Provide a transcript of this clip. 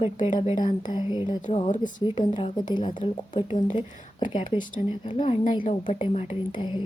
But ಬೇಡ ಬೇಡ ಅಂತ ಹೇಳಿದ್ರು. ಅವ್ರಿಗೆ ಸ್ವೀಟ್ ಅಂದರೆ ಆಗೋದಿಲ್ಲ, ಅದರಲ್ಲಿ ಒಬ್ಬಟ್ಟು ಅಂದರೆ ಅವ್ರಿಗೆ ಯಾರಿಗೂ ಇಷ್ಟನೇ ಆಗೋಲ್ಲ. ಅಣ್ಣ ಇಲ್ಲ ಒಬ್ಬಟ್ಟೆ ಮಾಡಿರಿ ಅಂತ ಹೇಳಿ.